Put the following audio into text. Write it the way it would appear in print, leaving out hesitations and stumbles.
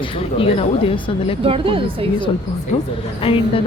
ಈಗ ನಾವು ದೇವಸ್ಥಾನದಲ್ಲೇ ಕೂತ್ಕೊಂಡಿದ್ದೀವಿ ಸ್ವಲ್ಪ ಹೊತ್ತು. ಆ್ಯಂಡ್.